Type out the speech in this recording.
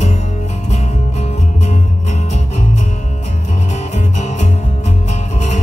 (no speech)